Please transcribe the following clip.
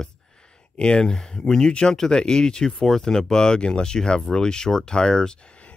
And when you jump to that 82 fourth in a bug, unless you have really short tires,